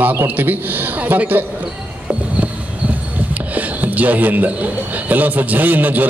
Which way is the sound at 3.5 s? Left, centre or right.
Centre.